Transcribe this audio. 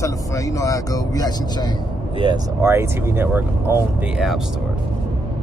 Tell a friend, you know how I go. Reaction chain. Yes, RATV Network on the App Store.